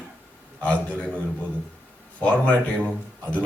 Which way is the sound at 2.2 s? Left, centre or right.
Left.